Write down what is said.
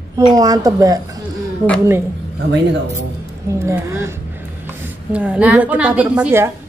Mantep, Mbak. Bumbune. Tambah ini enggak apa. Iya. Nah, ini buat kita Nah, aku nanti di berempat ya.